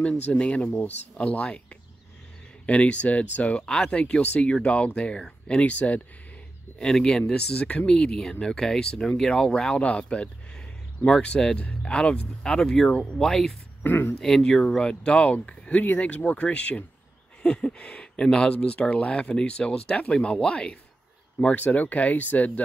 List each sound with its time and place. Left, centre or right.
0.3 s speech: left
3.6 s speech: centre
6.8 s speech: centre
7.8 s speech: centre
9.8 s speech: left
13.8 s speech: left
14.2 s speech: centre
21.5 s speech: left